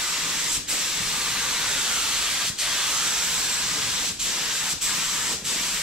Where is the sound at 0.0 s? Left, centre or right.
Centre.